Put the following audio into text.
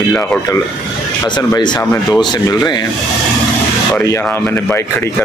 Hotel. Hasan भाई सामने दोस्त से मिल रहे हैं और यहाँ मैंने बाइक खड़ी कर।